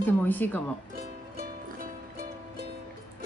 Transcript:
でも美味しいかも。